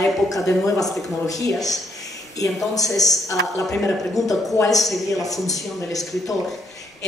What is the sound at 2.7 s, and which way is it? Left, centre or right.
Speech, left.